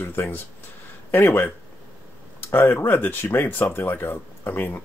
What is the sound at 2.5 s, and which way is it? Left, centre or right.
Speech, left.